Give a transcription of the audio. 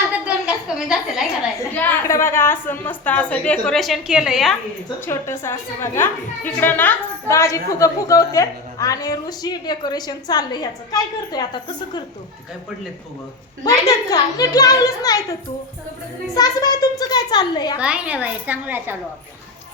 आता दोन घास कमी जाते नाही करायला. इकडे बघा, असं मस्त असं डेकोरेशन केलं या छोटस असं बघा. इकडं ना दाजी फुग फुगवते आणि ऋषी डेकोरेशन चाललंय ह्याचं. काय करतोय आता, कसं करतो? काय पडलेत फुग? पडतेत का? नीट लावलंच नाही तर तू. सासूबाई, तुमचं काय चाललंय या? काय नाही बाई, चांगला चालू आपला.